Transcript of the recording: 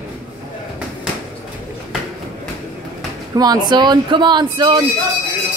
Come on, son. Come on, son.